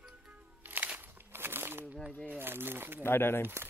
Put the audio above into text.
Đây đây đây.